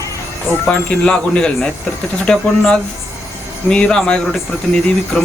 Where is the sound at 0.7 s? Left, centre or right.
Centre.